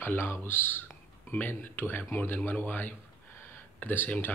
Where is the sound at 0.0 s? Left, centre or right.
Left.